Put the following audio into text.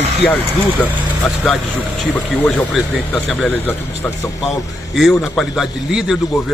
Que ajuda a cidade de Juquitiba, que hoje é o presidente da Assembleia Legislativa do Estado de São Paulo, eu, na qualidade de líder do governo.